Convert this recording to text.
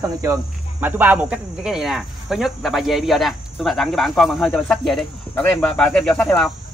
Hơn thị trường. Mà tôi bao một cái này nè. Thứ nhất là bà về bây giờ nè, tôi mà tặng cho bạn con bằng hơi cho bà sách về đi. Bà có đem giỏ sách theo không?